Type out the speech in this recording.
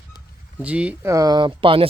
जी पाण्या.